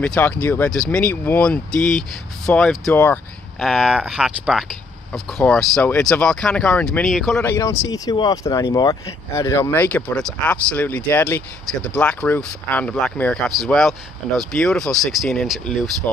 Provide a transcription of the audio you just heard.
Be talking to you about this Mini 1D 5-door hatchback, of course. So it's a volcanic orange Mini, a colour that you don't see too often anymore. They don't make it, but it's absolutely deadly. It's got the black roof and the black mirror caps as well, and those beautiful 16-inch loose.